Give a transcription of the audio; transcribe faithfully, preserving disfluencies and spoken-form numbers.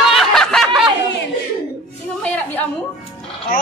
Sino mahirap di amo?